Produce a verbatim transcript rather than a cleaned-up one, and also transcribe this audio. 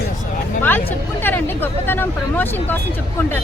వాళ్ళు చెప్పుకుంటారండి, గొప్పతనం ప్రమోషన్ కోసం చెప్పుకుంటారు.